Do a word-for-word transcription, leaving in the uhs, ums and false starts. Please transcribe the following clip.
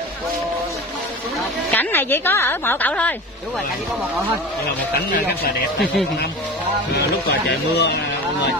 Cảnh này chỉ có ở Mộ Cậu thôi. Đúng rồi, cảnh chỉ có một cậu thôi. Đây là một cảnh rất là đẹp. À, lúc mà trời mưa mọi người.